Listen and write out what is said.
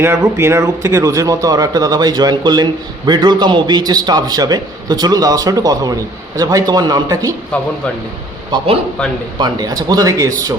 PNR group থেকে রোজের মতো আরও একটা দাদাভাই জয়েন করলেন বেডরোল কাম ওবিএইচ স্টাফ হিসাবে। তো চলুন দাদার সঙ্গে একটু কথা বলি। আচ্ছা ভাই, তোমার নামটা কি? পাপন পান্ডে। পাপন পান্ডে। পান্ডে। আচ্ছা, কোথা থেকে এসছো?